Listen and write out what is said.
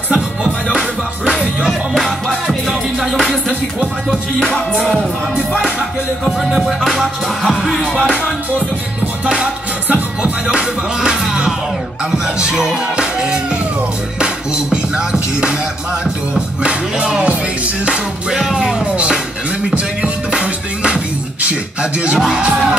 Stand up over your river, pray you come back, watch me. Inna your face, then kick over your G-box. The fight back, you live up from the way I watch. A real bad man, post to make no water that. Stand up over your river, pray you come. I'm not sure anymore who be knocking at my door. Man, all these faces so brand new. And let me tell you the first thing I do. Shit, I just reach for my